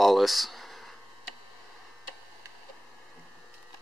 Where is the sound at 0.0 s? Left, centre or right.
Centre.